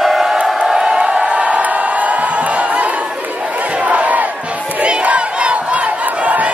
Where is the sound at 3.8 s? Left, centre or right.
Right.